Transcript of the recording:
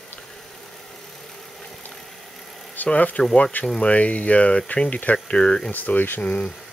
So after watching my train detector installation